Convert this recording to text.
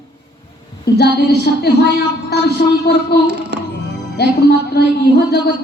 যাদের সাথে হয় আত্মার সম্পর্ক, একমাত্র ইহ জগতে।